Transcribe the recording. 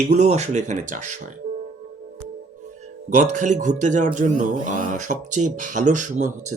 এগুলোও আসলে এখানে চাষ হয়। গদখালি ঘুরতে যাওয়ার জন্য সবচেয়ে ভালো সময় হচ্ছে।